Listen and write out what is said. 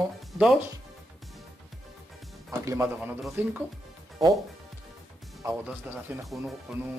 2, aclimato con otro 5, o hago todas estas acciones con un